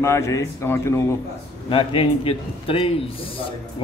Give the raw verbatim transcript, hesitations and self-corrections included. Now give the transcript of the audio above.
Imagem aí, estamos aqui no, na clínica três.